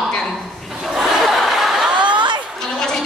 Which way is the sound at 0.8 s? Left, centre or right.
Centre.